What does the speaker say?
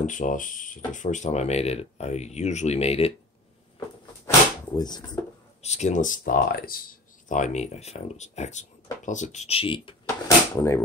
Sauce, the first time I made it, I usually made it with skinless thighs. Thigh meat I found was excellent. Plus it's cheap. When they